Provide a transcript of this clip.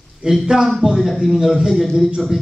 El campo de la criminología y el derecho penal.